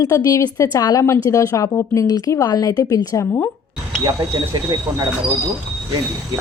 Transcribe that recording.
దీవిస్తే చాలా మంచిదో షాప్ ఓపెనింగ్లకి వాళ్ళనైతే పిలిచాము. ఈ అబ్బాయి చిన్న సెట్ పెట్టుకుంటున్నాడు అమ్మ రోజు. ఏంటి?